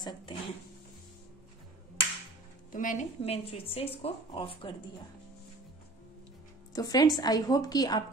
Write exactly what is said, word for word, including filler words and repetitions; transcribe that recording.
सकते हैं। तो मैंने मेन स्विच से इसको ऑफ कर दिया। तो friends, I hope कि आपको।